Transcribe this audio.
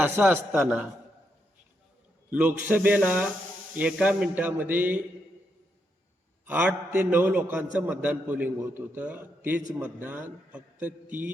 असं असताना लोकसभेला एका मिनिटामध्ये 8 ते 9 लोकांचं मतदान पोलिंग होत होतं. तेच मतदान फक्त 3.